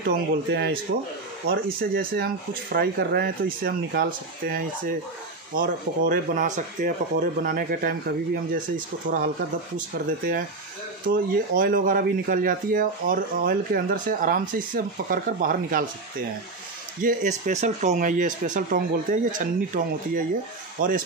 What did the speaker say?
टोंग बोलते हैं इसको। और इससे जैसे हम कुछ फ्राई कर रहे हैं तो इससे हम निकाल सकते हैं इससे, और पकौड़े बना सकते हैं। पकौड़े बनाने के टाइम कभी भी हम जैसे इसको थोड़ा हल्का दब पुश कर देते हैं तो ये ऑयल वगैरह भी निकल जाती है और ऑयल के अंदर से आराम से इससे हम पकड़ कर बाहर निकाल सकते हैं। ये स्पेशल टोंग है, ये स्पेशल टोंग बोलते हैं, ये छन्नी टोंग होती है ये। और।